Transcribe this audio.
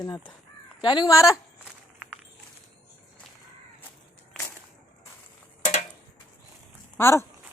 ഇതിനകത്ത് ഞാനും മാറ മാറ.